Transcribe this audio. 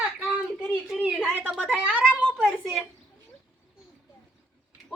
કામ કરી કરી આ તો બધા આરામ ઉપર છે.